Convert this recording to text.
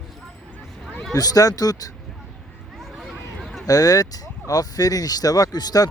Üstten tut. Evet. Aferin işte bak üstten.